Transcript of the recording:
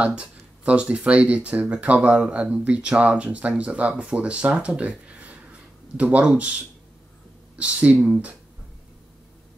Thursday, Friday to recover and recharge and things like that before the Saturday. The Worlds seemed